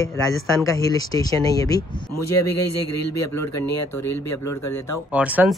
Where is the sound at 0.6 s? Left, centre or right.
Centre.